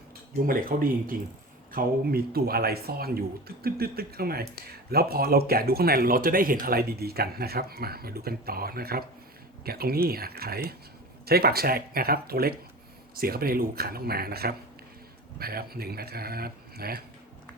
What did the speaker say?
Umarex เขาดีจริงๆ เขามีตัวอะไรซ่อนอยู่ตึ๊ดตึ๊ดตึ๊ดตึ๊ดข้างใน แล้วพอเราแกะดูข้างในเราจะได้เห็นอะไรดีๆกันนะครับ มาดูกันต่อนะครับ แกะตรงนี้อ่ะไข ใช้ปากแฉกนะครับ ตัวเล็กเสียบเข้าไปในรูขันออกมานะครับ แป๊บหนึ่งนะครับนะ